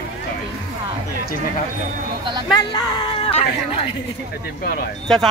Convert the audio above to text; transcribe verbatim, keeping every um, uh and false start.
จริงค่ะ จริงไหมครับ แม่นแล้ว ไอติมก็อร่อย จะ